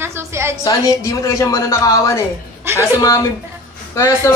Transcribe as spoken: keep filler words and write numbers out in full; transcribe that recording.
Nasusian niya. Saan, di mo talaga siya mananakawan eh. Kaya sa mami, kaya sa